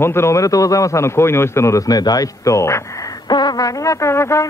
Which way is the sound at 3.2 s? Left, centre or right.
Left.